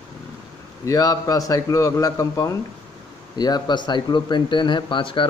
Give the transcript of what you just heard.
यह आपका साइक्लो अगला कंपाउंड, यह आपका साइक्लोपेंटेन है, 5 कार्बन।